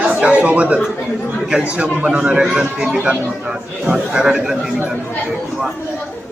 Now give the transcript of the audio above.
त्यासोबतच कॅल्शियम बनवणाऱ्या ग्रंथी निकामी होतात किंवा थायरॉइड ग्रंथी निकामी होते किंवा.